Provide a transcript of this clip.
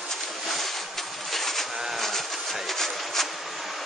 啊，係。